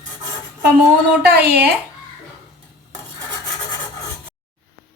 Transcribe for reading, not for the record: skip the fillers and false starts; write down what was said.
അപ്പം മൂന്നൂട്ടായിയേ.